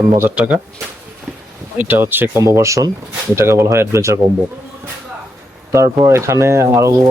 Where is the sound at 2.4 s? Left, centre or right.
Right.